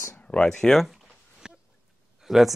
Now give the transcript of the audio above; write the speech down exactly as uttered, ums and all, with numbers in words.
Right here. Let's